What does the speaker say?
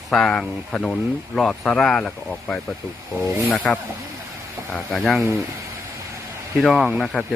สร้างถนนรอบศาลาแล้วก็ออกไปประตูโขงนะครับ ก็ยัง พี่น้องนะครับ